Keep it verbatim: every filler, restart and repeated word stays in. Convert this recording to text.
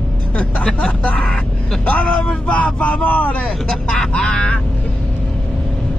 Ah, vamos, papa, amore!